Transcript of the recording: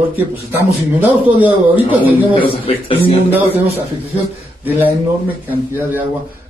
Porque pues estamos inundados todavía ahorita, tenemos inundados, tenemos afectaciones de la enorme cantidad de agua.